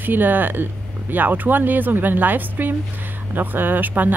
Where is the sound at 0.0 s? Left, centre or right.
Right.